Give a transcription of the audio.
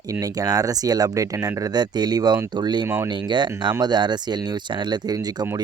இன்றைக்கான அரசியல் அப்டேட் என்னன்றதை தெளிவாகவும் துல்லியமாகவும் நீங்கள் நமது அரசியல் நியூஸ் சேனலில் தெரிஞ்சுக்க முடியும்.